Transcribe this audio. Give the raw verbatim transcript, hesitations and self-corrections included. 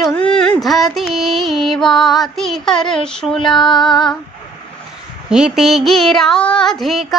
അരുന്ധതീവാതിഹർഷുലാ. ഇതി ഗിരാധികാ.